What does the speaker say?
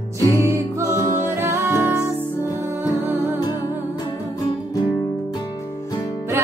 De coração.